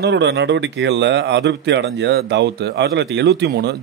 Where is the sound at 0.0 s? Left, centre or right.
Right.